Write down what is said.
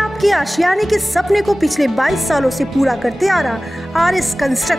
आपके आशियाने के सपने को पिछले 22 सालों से पूरा करते आ रहा RS construction.